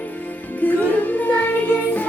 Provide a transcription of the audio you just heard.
구름 날개.